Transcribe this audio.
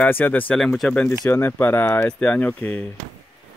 Gracias, desearles muchas bendiciones para este año que